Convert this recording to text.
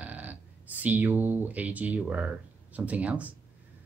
CO, Ag, or something else.